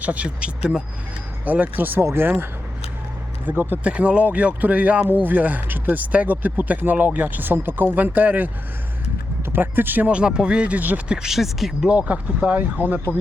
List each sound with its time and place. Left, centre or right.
0.0 s speech: centre
3.8 s speech: centre
11.2 s speech: centre
11.9 s speech: centre
13.1 s speech: left